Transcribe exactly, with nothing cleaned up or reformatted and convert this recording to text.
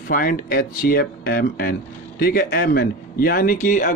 Find H C F M N, ठीक है, M N यानी कि।